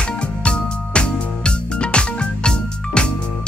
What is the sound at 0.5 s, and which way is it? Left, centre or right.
Music, centre.